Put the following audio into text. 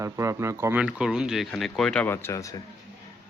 তারপর আপনারা কমেন্ট করুন যে এখানে কয়টা বাচ্চা আছে।